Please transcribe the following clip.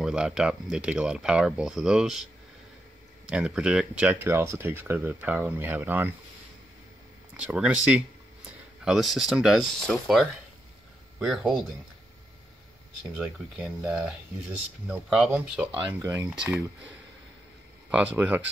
Laptop. They take a lot of power, both of those. And the projector also takes quite a bit of power when we have it on. So we're going to see how this system does. So far, we're holding. Seems like we can use this no problem. So I'm going to possibly hook